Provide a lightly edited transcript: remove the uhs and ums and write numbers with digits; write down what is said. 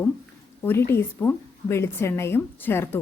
1 teaspoon വെളിച്ചെണ്ണയും ചേർത്ത്.